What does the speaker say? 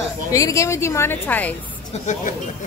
You're gonna get me demonetized.